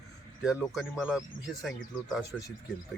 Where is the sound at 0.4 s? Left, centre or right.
Centre.